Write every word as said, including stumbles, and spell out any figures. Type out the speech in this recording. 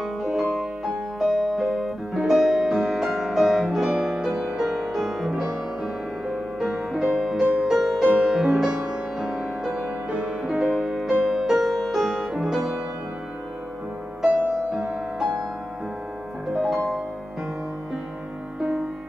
(no speech)